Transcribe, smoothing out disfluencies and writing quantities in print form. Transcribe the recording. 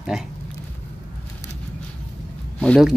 Đây. Mới lướt.